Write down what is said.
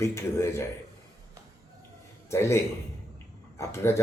বিক্রি হয়ে যায়। তাইলে আপনারা।